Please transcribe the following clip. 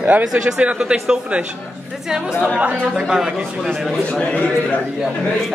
Já myslím, že si na to teď stoupneš. Teď si nebudu stoupat. Tak mám taky všechno nejlepší zdraví.